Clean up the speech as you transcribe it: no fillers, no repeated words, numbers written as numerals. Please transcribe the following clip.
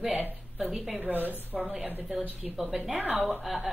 With Felipe Rose, formerly of the Village People, but now